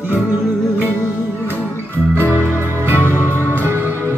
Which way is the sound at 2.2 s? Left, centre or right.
Right.